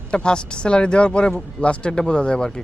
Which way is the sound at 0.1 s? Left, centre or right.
Centre.